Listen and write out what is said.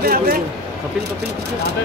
Kapil Kapil.